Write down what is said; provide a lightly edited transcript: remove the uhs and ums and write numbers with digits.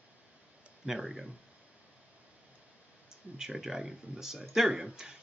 There we go. And try dragging from this side. There we go.